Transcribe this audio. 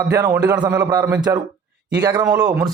మధ్యాహ్నం 1 గంట సమయంలో ప్రారంభించారు. ఈ కార్యక్రమంలో.